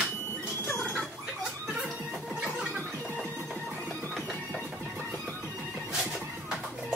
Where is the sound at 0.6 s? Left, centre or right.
Left.